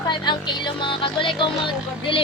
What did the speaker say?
5 ang kilo, mga kagulay, kung mag